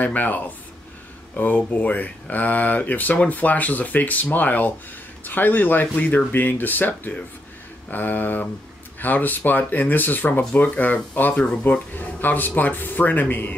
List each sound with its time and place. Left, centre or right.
0.0 s speech: left